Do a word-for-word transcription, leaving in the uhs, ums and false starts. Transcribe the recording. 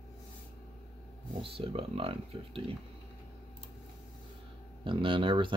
We'll say about nine fifty. And then everything.